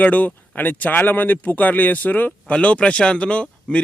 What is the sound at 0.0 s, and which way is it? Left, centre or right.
A man's voice, left.